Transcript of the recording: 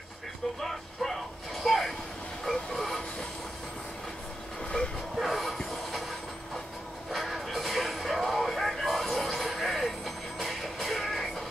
Is the last round. Fight!